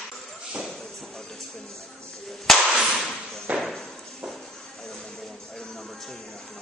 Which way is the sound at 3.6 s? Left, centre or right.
Centre.